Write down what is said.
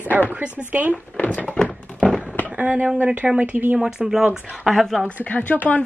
Our Christmas game. And now I'm going to turn my TV and watch some vlogs. I have vlogs to catch up on.